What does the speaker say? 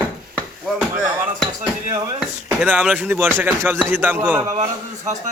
কমবে। বাবারা সস্তা দিলে হবে। কেন আমরা শুনি বর্ষাকালে সব জিনিসের দাম কম। বাবারা যদি সস্তা।